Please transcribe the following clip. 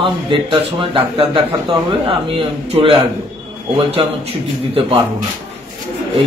1:30টার সময় ডাক্তার দেখাতে হবে, আমি চলে আসবো। ও বলছে আমি ছুটি দিতে পারবো না। এই।